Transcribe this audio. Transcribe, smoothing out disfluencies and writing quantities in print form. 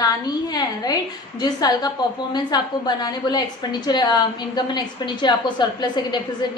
बनानी है, राइट। जिस साल का परफॉर्मेंस आपको बनाने बोला, expenditure, income and expenditure आपको सरप्लस है कि डेफिसिट।